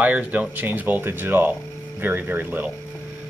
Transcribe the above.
Wires don't change voltage at all. Very, very little.